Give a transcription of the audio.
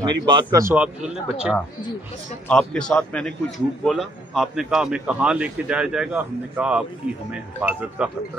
मेरी बात का जवाब सुन लें बच्चे। आपके साथ मैंने कोई झूठ बोला? आपने कहा हमें कहाँ लेके जाया जाएगा, हमने कहा आपकी हमें हिफाजत का खतरा।